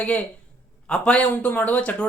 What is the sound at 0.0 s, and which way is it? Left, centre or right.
A man's voice, left.